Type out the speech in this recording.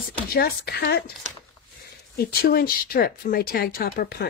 Just cut a 2-inch strip for my tag topper punch.